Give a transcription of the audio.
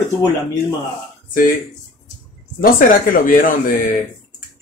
Tuvo la misma. Sí. ¿No será que lo vieron de?